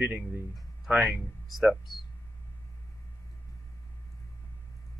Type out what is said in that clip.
Repeating the tying steps.